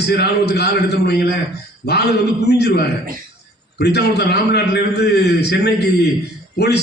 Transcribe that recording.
ராணுவத்துக்கு ஆள் எடுத்தோம்னு வைங்களேன், வாழை வந்து குவிஞ்சிருவாங்க. இப்படித்தான் ஒருத்தர் ராம்நாட்டிலிருந்து சென்னைக்கு போலீஸ்.